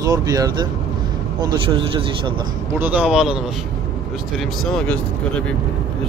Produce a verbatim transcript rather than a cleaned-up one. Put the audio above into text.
Zor bir yerde. Onu da çözdüreceğiz inşallah. Burada da havaalanı var. Göstereyim size ama göz görebilirsiniz.